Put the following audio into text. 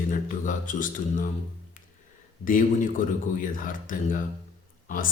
లేనట్టుగా చూస్తున్నాము. దేవుని కొరకు యథార్థంగా.